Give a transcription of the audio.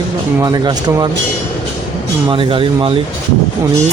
মানে কাস্টমার মানে গাড়ির মালিক উনি।